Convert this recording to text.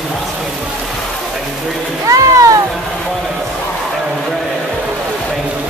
Hoskins. Lane 3, Aquatics, Aaron Gray. Lane